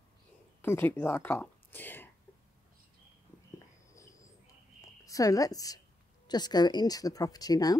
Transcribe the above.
Complete with our car. So let's just go into the property now.